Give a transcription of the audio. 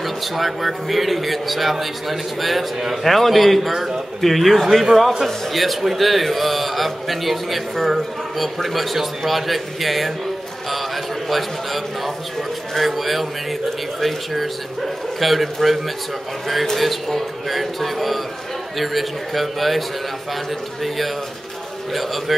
Of the Slackware community here at the Southeast LinuxFest. Alan, do you use LibreOffice? Yes, we do. I've been using it for, well, pretty much since the project began. As a replacement to OpenOffice, works very well. Many of the new features and code improvements are very visible compared to the original code base, and I find it to be a very